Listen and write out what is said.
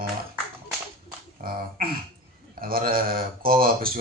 வர கோவா ஃபெஸ்டிவல்.